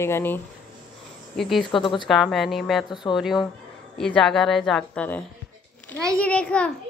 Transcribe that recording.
नहीं, क्योंकि इसको तो कुछ काम है नहीं। मैं तो सो रही हूँ, ये जागा रहे जागता रहे। गाइस ये देखो।